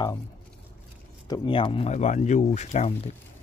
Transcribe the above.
ទុកញ៉ាំឲ្យបានយូរឆ្នាំតិច។